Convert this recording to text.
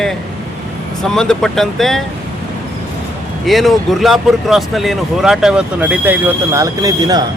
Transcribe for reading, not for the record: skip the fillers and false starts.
ಸಂಬಂಧಪಟ್ಟಂತೆ ಏನು ಗುರ್ಲಾಪುರ್ ಕ್ರಾಸ್ನಲ್ಲಿ ಏನು ಹೋರಾಟ ಇವತ್ತು ನಡೀತಾ ಇದೆ, ಇವತ್ತು ನಾಲ್ಕನೇ ದಿನ.